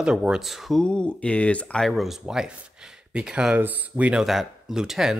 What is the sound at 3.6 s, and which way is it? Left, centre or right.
Speech, right.